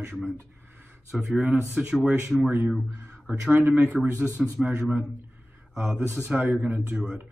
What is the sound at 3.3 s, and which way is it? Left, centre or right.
Speech, right.